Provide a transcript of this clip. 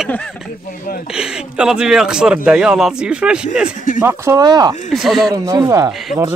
يا لطيف يا قصر دا، يا لطيف. ما قصر يا. شنو؟